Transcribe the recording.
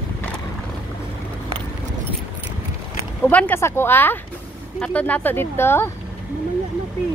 Uban ka sa kuha? Atod nato dito. Mamaya na,.